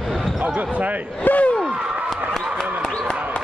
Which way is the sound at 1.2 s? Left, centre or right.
Left.